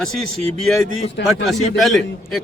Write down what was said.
اسیں سی بی آئی دی، بٹ اسیں پہلے اک